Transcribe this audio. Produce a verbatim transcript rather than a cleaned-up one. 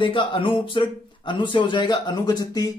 देखा अनु उपसर्ग, अनु से हो जाएगा अनुगच्छति।